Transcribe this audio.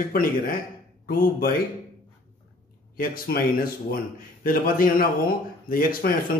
பண்ணிக்கிறேன். 2 by x minus 1. இதில் பார்த்தீங்கன்னா என்ன ஆகும்? இந்த எக்ஸ் மைனஸ் 1.